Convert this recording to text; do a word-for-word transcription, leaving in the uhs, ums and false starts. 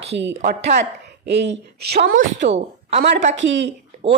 অর্থাৎ এই সমস্ত আমার পাখি।